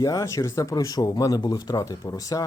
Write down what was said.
Я через це пройшов. У мене були втрати порося.